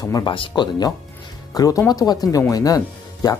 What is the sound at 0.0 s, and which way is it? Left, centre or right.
Speech, centre.